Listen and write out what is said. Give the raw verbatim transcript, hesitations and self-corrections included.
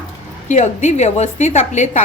की अगदी व्यवस्थित आपले.